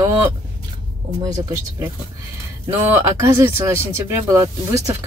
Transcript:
Но... О, моя заказчица приехала. Но, оказывается, у нас в сентябре была выставка.